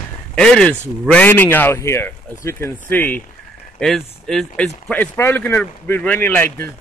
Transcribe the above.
It is raining out here, as you can see. It's probably gonna be raining like this.